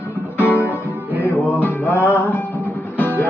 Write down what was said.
І вона.